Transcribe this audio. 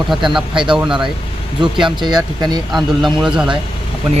मोठा त्यांना फायदा होणार आहे, जो की आमच्या या ठिकाणी आंदोलनामुळे झाला आहे. आपण.